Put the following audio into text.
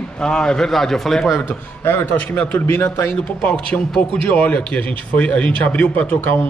Ah, é verdade. Eu falei pro Everton, Everton, acho que minha turbina tá indo pro pau, tinha um pouco de óleo aqui. A gente abriu pra trocar um.